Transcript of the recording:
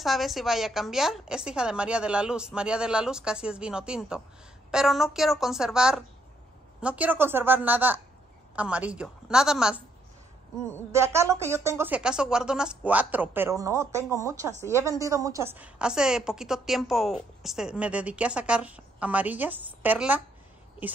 Sabe si vaya a cambiar. Es hija de María de la Luz. María de la Luz casi es vino tinto. Pero no quiero conservar nada amarillo, nada más. De acá lo que yo tengo, si acaso guardo unas 4, pero no, tengo muchas y he vendido muchas. Hace poquito tiempo me dediqué a sacar amarillas, perla, y